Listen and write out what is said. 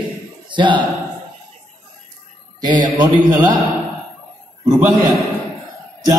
Siap. Oke, loading heula. Berubah ya.